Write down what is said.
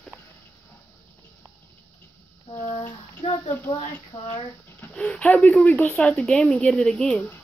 Not the black car. Hey, we can restart the game and get it again.